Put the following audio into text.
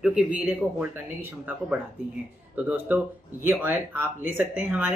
जो कि वीर्य को होल्ड करने की क्षमता को बढ़ाती हैं। तो दोस्तों ये ऑयल आप ले सकते हैं हमारे।